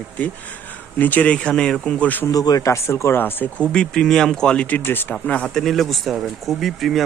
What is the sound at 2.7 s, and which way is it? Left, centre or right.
Speech, left.